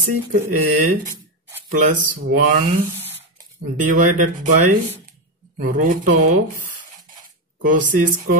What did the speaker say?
Cosec A plus 1 divided by root of cosec.